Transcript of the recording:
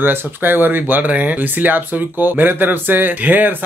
Subscriber भी बढ़ रहे हैं। तो इसलिए आप सभी को मेरे तरफ से ढेर।